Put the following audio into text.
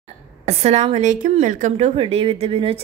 അസ്സലാമു അലൈക്കും, welcome to foodie with Binu.